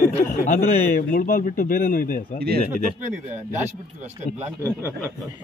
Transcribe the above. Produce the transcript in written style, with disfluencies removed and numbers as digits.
ಅಂದ್ರೆ ಮುಳಬಾಲ್ ಬಿಟ್ಟು ಬೇರೆನೂ ಇದೆ ಸರ್? ಇದೆ. ತಪ್ಪೇನಿದೆ, ಡ್ಯಾಶ್ ಬಿಡ್ತೀವಿ ಅಷ್ಟೇ, ಬ್ಲಾಂಕ್.